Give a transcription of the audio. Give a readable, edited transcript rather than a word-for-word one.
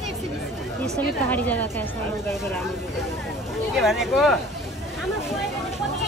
ये सभी पहाड़ी जगह का है सामान। के भनेको?